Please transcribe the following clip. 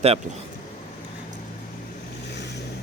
Тепло.